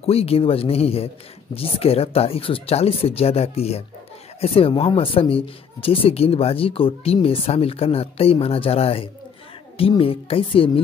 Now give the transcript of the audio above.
कोई गेंदबाज नहीं है जिसके रफ्तार 140 से ज़्यादा की है। ऐसे में मोहम्मद शमी जैसे गेंदबाजी को टीम में शामिल करना तय माना जा रहा है। टीम में कैसे।